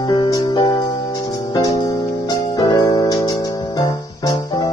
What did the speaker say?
(no speech)